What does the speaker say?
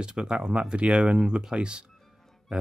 To put that on that video and replace.